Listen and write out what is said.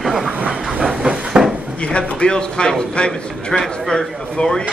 You have the bills, claims, payments, and transfers before you.